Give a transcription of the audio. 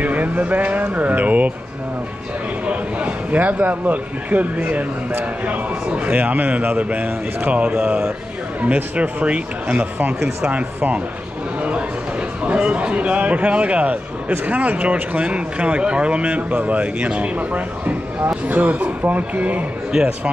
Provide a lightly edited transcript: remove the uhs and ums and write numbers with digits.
You in the band or? Nope. No. You have that look. You could be in the band. Yeah, I'm in another band. It's called Mr. Freak and the Funkenstein Funk. We're kind of like it's kind of like George Clinton, kind of like Parliament, but like, you know. So it's funky. Yeah, it's funky.